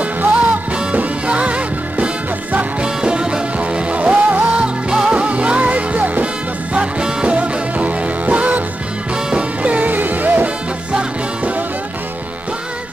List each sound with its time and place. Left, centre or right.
0.2 s music: right; by 3.4 s centre
3.5 s music: right
4.8 s music: centre
5.1 s music: right
9.1 s music: right
9.6 s music: right